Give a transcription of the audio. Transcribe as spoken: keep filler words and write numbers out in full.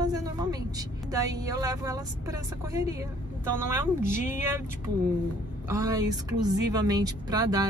Fazer normalmente. Daí eu levo elas pra essa correria. Então não é um dia, tipo, ai, exclusivamente pra dar.